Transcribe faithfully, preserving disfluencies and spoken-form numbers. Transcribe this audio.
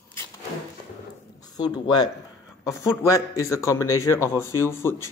Food web. A food web is a combination of a few food.